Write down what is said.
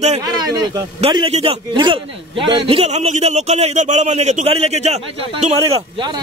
गाड़ी लेके जा, निकल निकल। हम लोग इधर लोकल है, इधर भाड़ा मारने के। तू गाड़ी लेके जा, तू मारेगा।